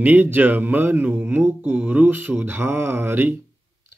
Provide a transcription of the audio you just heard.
निज मनु मुकुरु सुधारि।